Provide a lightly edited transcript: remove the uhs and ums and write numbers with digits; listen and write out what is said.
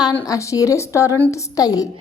छान अशी restaurant style.